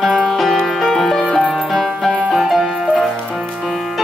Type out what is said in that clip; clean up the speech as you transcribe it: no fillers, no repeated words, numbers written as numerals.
(no speech)